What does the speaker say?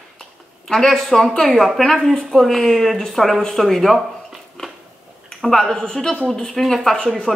Adesso anche io, appena finisco di registrare questo video, vado sul sito Foodspring e faccio